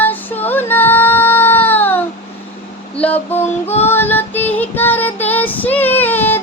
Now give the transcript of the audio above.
সোনা, লবঙ্গ লতিকার দেশে।